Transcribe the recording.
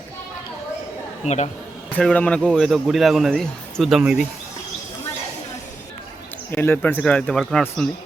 ముంగట సైడ్ కూడా మనకు ఏదో గుడిలాగా ఉన్నది, చూద్దాం. ఇది ఏం లేదు ఫ్రెండ్స్, ఇక్కడ అయితే వర్క్ నడుస్తుంది.